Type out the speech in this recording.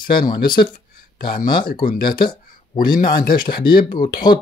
ونصف تاع ماء يكون دافئ، واللي ما عندهاش الحليب وتحط.